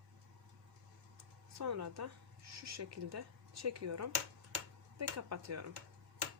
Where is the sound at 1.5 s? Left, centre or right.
Right.